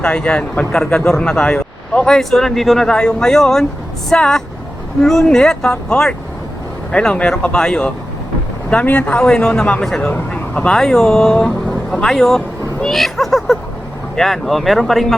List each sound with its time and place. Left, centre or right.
0.0 s speech: centre
10.1 s speech: centre
10.8 s speech: centre